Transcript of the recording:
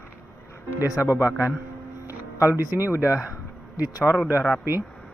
Desa Babakan. Kalau di sini udah dicor, udah rapi.